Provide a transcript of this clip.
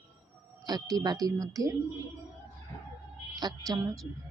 একটি বাটির মধ্যে 1 চামচ।